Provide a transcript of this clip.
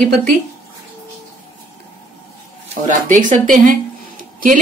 की पत्ती। और आप देख सकते हैं केले।